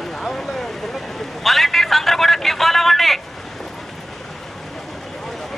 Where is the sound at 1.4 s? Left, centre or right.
Centre.